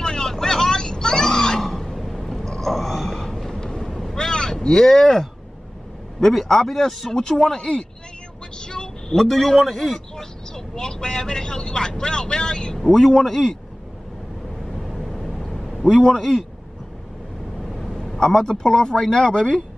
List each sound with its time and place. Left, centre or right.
0.0 s a sound: centre
4.6 s speech: centre
8.5 s vehicle: centre
9.1 s a man's voice: centre
9.9 s speech: centre
14.8 s vehicle: centre
15.4 s a sound: centre
15.8 s a man's voice: centre
17.6 s vehicle: centre
18.0 s speech: centre